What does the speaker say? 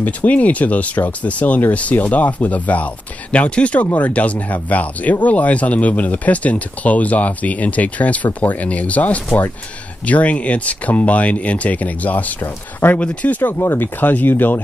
Between each of those strokes, the cylinder is sealed off with a valve. Now, a two-stroke motor doesn't have valves. It relies on the movement of the piston to close off the intake transfer port and the exhaust port during its combined intake and exhaust stroke. All right, with a two-stroke motor, because you don't